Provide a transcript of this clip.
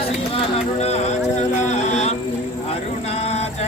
Arunachal Arunachal.